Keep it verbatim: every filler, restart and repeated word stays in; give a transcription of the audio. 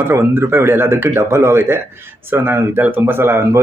ಮಾತ್ರ ಒಂದು ರೂಪಾಯಿ ಉಳಿಯಲ್ಲ, ಅದಕ್ಕೆ ಡಬಲ್ ಹೋಗೈತೆ. ಸೊ ನಾನು ಇದೆಲ್ಲ ತುಂಬ ಸಲ ಅನುಭವ.